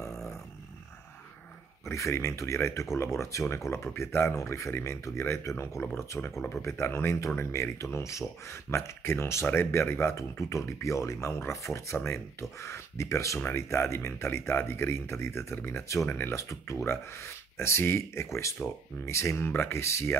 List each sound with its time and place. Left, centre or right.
0.0 s roar: centre
1.9 s speech: left
4.4 s speech: left
7.8 s speech: left